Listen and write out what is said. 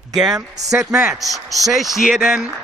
Game, set, match. 6-1.